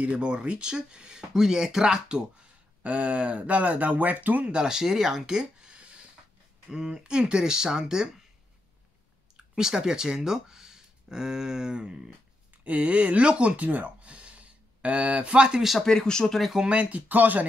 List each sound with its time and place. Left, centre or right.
0.0 s speech: right
2.8 s speech: right
4.5 s speech: centre
5.0 s a sound: centre; by 6.0 s right
6.7 s speech: centre
9.6 s speech: centre
12.6 s speech: right
15.8 s speech: centre
16.6 s speech: right
17.1 s speech: right